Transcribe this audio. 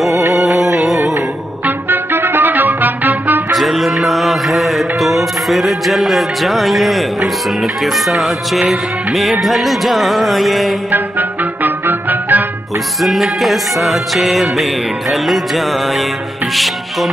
जलना है तो फिर जल जाए, हुस्न के सांचे में ढल जाए, हुस्न के सांचे में ढल जाए, इश्क।